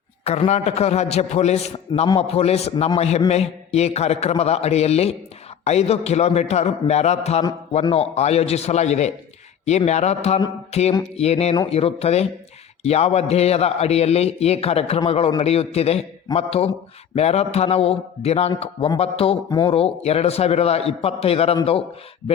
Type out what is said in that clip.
ಕರ್ನಾಟಕ ರಾಜ್ಯ ಪೊಲೀಸ್, ನಮ್ಮ ಪೊಲೀಸ್ ನಮ್ಮ ಹೆಮ್ಮೆ ಈ ಕಾರ್ಯಕ್ರಮದ ಅಡಿಯಲ್ಲಿ 5 ಕಿಲೋಮೀಟರ್ ಮ್ಯಾರಥಾನ್ವನ್ನು ಆಯೋಜಿಸಲಾಗಿದೆ. ಈ ಮ್ಯಾರಥಾನ್ ಥೀಮ್ ಏನೇನು ಇರುತ್ತದೆ, ಯಾವ ಧ್ಯೇಯದ ಅಡಿಯಲ್ಲಿ ಈ ಕಾರ್ಯಕ್ರಮಗಳು ನಡೆಯುತ್ತಿದೆ ಮತ್ತು ಮ್ಯಾರಥಾನವು ದಿನಾಂಕ 9-3-2025ರಂದು.